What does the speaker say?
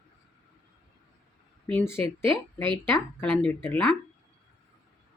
மீன் சேர்த்து லைட்டாக கலந்து விட்டுடலாம்.